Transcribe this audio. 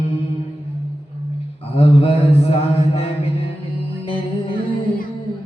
അവസാനമിന്നിൽ.